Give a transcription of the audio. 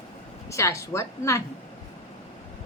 शाश्वत नाही.